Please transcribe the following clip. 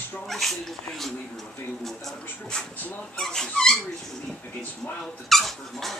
Strongest label pain reliever available without a prescription. Salonpas is serious relief against mild to tougher moderate.